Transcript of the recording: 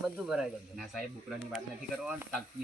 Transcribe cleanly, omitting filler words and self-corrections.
બધું ભરાઈ દઉં. ના સાહેબ, બોકડાની વાત નથી કરો.